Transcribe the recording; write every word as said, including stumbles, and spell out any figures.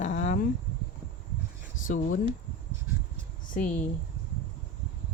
าม ศูนย์ สี่